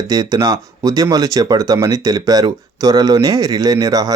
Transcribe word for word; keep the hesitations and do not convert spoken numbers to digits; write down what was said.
పెద్ద ఎత్తున ఉద్యమాలు చేపడతామని తెలిపారు. త్వరలోనే రిలే నిరాహార.